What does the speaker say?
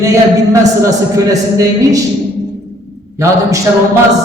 Bineğe binme sırası kölesindeymiş. Ya demişler olmaz.